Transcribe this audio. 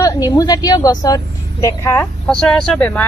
নেমুজাতীয় গছত দেখা সচৰাচৰ বেমাৰ।